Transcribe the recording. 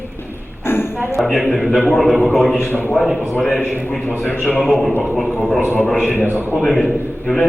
Объектами для города в экологическом плане, позволяющим выйти на совершенно новый подход к вопросам обращения с отходами, является.